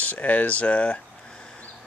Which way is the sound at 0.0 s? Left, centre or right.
Left.